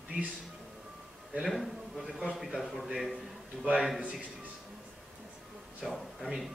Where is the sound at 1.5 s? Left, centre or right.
Centre.